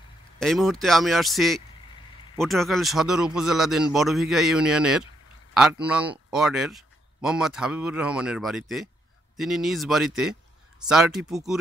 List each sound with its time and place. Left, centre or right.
0.4 s a man's voice: centre